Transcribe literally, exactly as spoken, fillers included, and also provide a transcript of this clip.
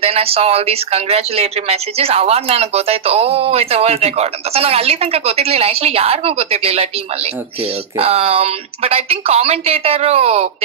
Then I saw all these congratulatory messages. ಅವಾಗ ನನಗೆ ಗೊತ್ತಾಯ್ತು, ಓ, it's world record ಅಂತ. ಸೊ ನಂಗೆ ಅಲ್ಲಿ ತನಕ ಗೊತ್ತಿರ್ಲಿಲ್ಲ, ಆಕ್ಚುಲಿ ಯಾರಿಗೂ ಗೊತ್ತಿರ್ಲಿಲ್ಲ ಟೀಮ್ ಅಲ್ಲಿ. Okay okay But I think commentator.